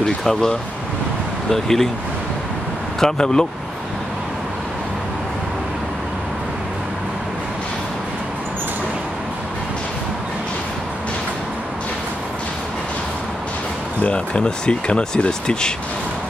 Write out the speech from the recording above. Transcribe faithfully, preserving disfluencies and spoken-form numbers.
Recover the healing. Come have a look. Yeah, cannot see, cannot see the stitch.